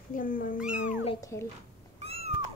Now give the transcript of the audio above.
They are meowing like hell.